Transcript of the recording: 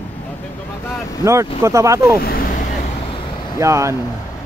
North Cotabato. Yan.